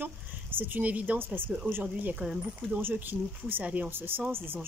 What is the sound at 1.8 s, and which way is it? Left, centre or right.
Speech, right.